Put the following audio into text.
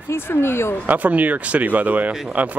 He's from New York. I'm from New York City, by the way. I'm